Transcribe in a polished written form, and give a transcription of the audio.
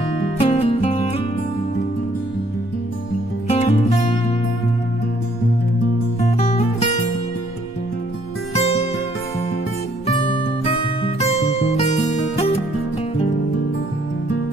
(no speech)